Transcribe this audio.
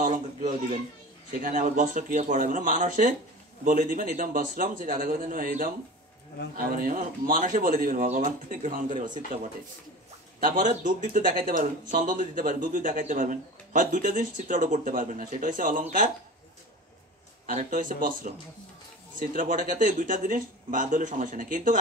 অলঙ্কার কিভাবে দিবেন, সেখানে আবার বস্ত্র কিভাবে পড়াবেন, মানসে বলে দিবেন ইদম বস্ত্রম শ্রী রাধা গোবিন্দ ইদম, আবার মানসে বলে দিবেন, ভগবান গ্রহণ করে চিত্রপটে। তারপরে ধূপ দিতে দেখাইতে পারবেন, চন্দন দিতে পারবেন, ধূপ দিতে দেখাইতে পারবেন। হয় দুইটা জিনিস চিত্রপট করতে পারবেন না, সেটা হচ্ছে অলঙ্কার আর একটা হচ্ছে বস্ত্র। চিত্রপটের ক্ষেত্রে এই দুইটা জিনিস বাদ হলে সমস্যা নেই, কিন্তু।